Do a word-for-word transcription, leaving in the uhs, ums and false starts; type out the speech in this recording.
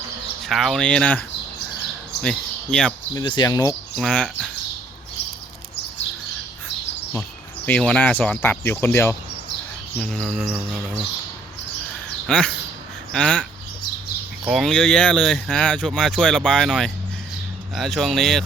เช้านี้นะ นี่เงียบมีแต่เสียงนกนะฮะ หมดมีหัวหน้าสอนตัดอยู่คนเดียว นะ ฮะ ของเยอะแยะเลยนะฮะช่วยมาช่วยระบายหน่อย นะช่วงนี้